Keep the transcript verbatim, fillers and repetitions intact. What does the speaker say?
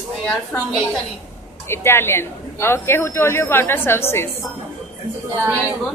We are from Italy. Italian. Okay, who told you about our services? Yeah.